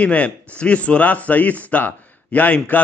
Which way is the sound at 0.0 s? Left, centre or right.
Left.